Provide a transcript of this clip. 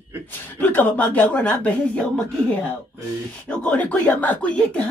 Rĩu kaba mangĩagũra na mbeca ciao makĩhe hao. Okorwo nĩ kũiya makũiyĩte.